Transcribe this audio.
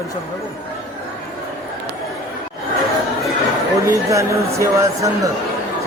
शब्द बोल. पोलीस जाणीव सेवा संघ.